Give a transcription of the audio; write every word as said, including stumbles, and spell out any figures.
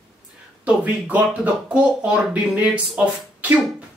तो we got the coordinates of Q.